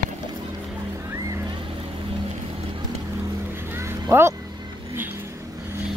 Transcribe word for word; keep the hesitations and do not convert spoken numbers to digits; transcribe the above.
Well,